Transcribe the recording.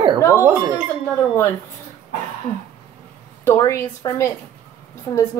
No, What was it? There's another one. Dory is from it, from this